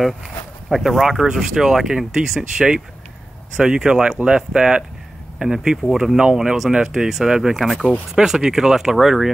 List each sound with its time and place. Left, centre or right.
0.7 s speech: centre
6.9 s speech: centre
7.5 s speech: centre
8.1 s speech: centre